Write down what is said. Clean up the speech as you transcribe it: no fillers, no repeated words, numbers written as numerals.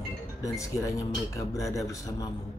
dan sekiranya mereka berada bersamamu.